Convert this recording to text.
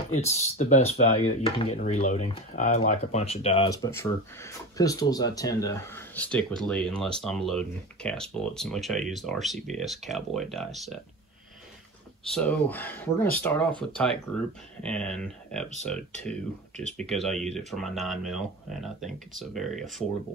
It's the best value that you can get in reloading. I like a bunch of dies, but for pistols, I tend to stick with Lee unless I'm loading cast bullets, in which I use the RCBS Cowboy die set. So we're going to start off with Titegroup in episode 2, just because I use it for my 9mm, and I think it's a very affordable